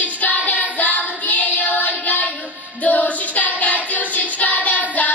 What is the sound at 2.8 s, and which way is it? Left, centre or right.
Singing, left.